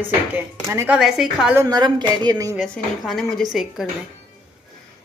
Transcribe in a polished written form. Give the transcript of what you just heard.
सेके। मैंने कहा वैसे ही खा लो, नरम। कह रही है नहीं वैसे नहीं खाने, मुझे सेक कर दें।